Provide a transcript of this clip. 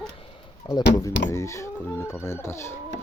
Ale powinny iść, powinny pamiętać.